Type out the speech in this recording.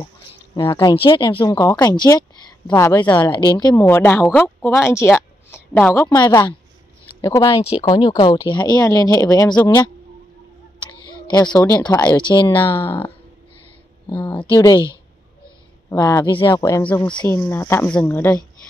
Cành chiết em Dung có cành chiết. Và bây giờ lại đến cái mùa đào gốc cô bác anh chị ạ. Đào gốc mai vàng. Nếu cô bác anh chị có nhu cầu thì hãy liên hệ với em Dung nhé. Theo số điện thoại ở trên tiêu đề. Và video của em Dung xin tạm dừng ở đây.